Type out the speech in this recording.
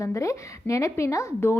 ಅಂದರೆ ನೆನಪಿನ ದೋಣಿ.